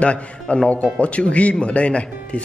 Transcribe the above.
Đây, nó có chữ ghim ở đây này. Thì.